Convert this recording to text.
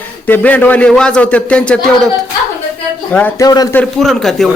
ते बँडवाले वाजवतात त्यांच्या तेवढं, हा, तेवढ्याला तरी पुरण का तेवढं?